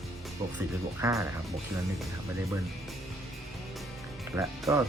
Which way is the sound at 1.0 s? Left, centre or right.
Centre.